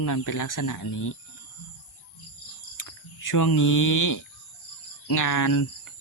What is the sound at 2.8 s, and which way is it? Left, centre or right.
Speech, left.